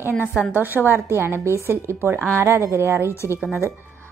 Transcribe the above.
എന്ന സന്തോഷവാർത്തയാണ് ബേസിൽ ഇപ്പോൾ ആരാധകരെ അറിയിച്ചിരിക്കുന്നത്.